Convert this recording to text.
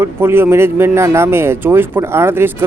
Portfolio મેનેજમેન્ટના નામે 24.38.